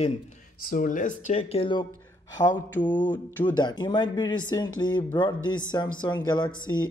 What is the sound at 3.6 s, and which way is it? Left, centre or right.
Speech, centre.